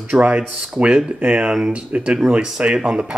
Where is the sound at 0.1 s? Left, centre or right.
Right.